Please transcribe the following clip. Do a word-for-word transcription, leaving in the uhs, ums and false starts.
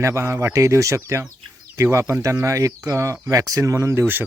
वाटेही देऊ शकता किंवा आपण त्यांना एक वॅक्सिन म्हणून देऊ शकतो.